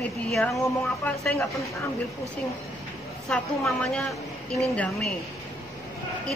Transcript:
Media ngomong apa, saya nggak pernah ambil pusing. Satu, mamanya ingin damai.